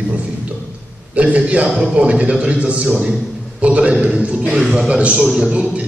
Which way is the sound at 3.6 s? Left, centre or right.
Right.